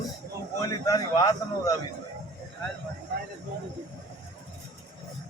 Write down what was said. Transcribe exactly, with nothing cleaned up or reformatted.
તું બોલી તારી વાત નો જ આવી જોઈએ.